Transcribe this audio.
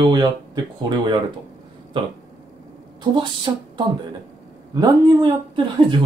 をやってこれをやると。ただ飛ばしちゃったんだよね。何にもやってない状